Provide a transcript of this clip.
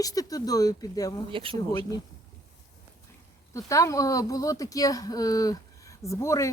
Хочете, тудою підемо Ну, якщо сьогодні. То там було таке збори.